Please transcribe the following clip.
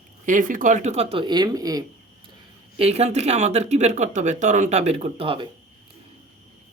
F equal to কত? MA। এইখান থেকে আমাদের কি বের করতে হবে? ত্বরণটা বের করতে হবে।